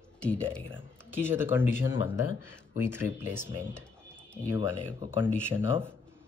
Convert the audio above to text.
T diagram. के छ त कन्डिसन भन्दा विथ रिप्लेसमेन्ट। यो भनेको कन्डिसन अफ।